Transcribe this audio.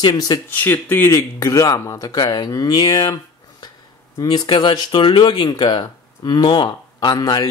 74 грамма. Такая, не сказать, что легенькая, но она